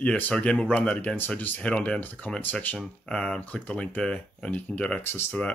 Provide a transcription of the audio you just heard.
Yeah, so again, we'll run that again. So just head on down to the comment section, click the link there, and you can get access to that.